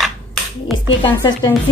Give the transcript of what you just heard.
इसकी कंसिस्टेंसी।